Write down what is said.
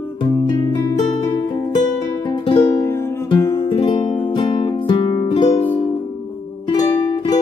(no speech)